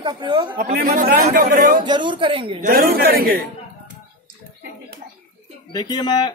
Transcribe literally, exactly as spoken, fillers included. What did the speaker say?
का प्रयोग अपने मतदान का प्रयोग जरूर करेंगे जरूर करेंगे। देखिए, मैं।